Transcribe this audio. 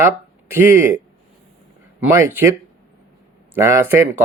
ครับที่ ไม่ชิด นะเส้น